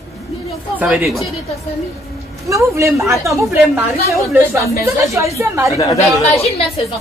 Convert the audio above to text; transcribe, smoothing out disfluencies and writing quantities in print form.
Ça veut dire quoi? De ta famille. Mais vous voulez, attends, vous voulez marier, vous voulez choisir. Vous choisissez mari. Attends, attends, imagine même ses enfants.